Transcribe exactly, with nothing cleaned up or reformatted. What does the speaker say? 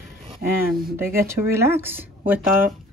And they get to relax without.